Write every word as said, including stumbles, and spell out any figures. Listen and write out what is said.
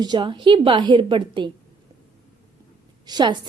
ऊर्जा ही बाहेर पडते. शास्त्र.